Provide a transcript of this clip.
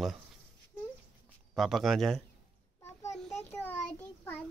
पापा कहाँ जाए? पापा अंदर तो।